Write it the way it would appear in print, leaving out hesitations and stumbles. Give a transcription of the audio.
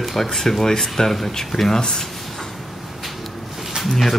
Пак се води стар вече при нас. Ние.